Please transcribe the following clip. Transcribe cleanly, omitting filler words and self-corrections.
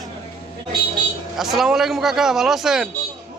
আসসালামু আলাইকুম কাকা, ভালো আছেন?